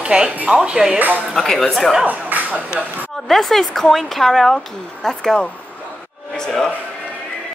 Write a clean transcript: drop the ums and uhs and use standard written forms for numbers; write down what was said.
Okay, I'll show you. Okay, let's go. This is Coin Karaoke. Let's go. Thanks,